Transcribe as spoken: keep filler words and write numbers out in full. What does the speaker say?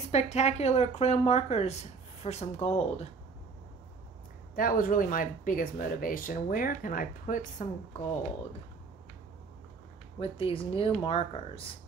Spectacular chrome markers for some gold. That was really my biggest motivation. Where can I put some gold with these new markers?